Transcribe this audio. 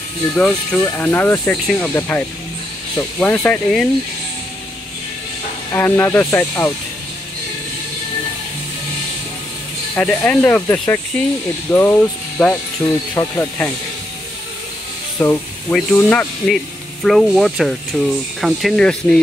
It goes to another section of the pipe. So one side in, another side out. At the end of the section, it goes back to chocolate tank. So we do not need flow water to continuously.